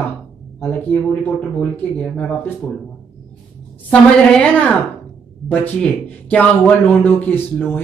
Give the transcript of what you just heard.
हालांकि ये वो रिपोर्टर बोल के गया, मैं वापस बोलूंगा, समझ रहे हैं ना आप, बचिए। क्या हुआ लोंडो की इस लोहे।